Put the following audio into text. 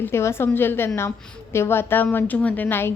तेव्हा समजेल त्यांना. तेव्हा आता मंजू म्हणते नाही.